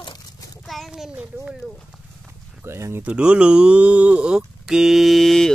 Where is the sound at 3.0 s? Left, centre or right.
Centre.